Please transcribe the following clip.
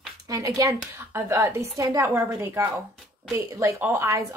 And again, they stand out wherever they go. They like all eyes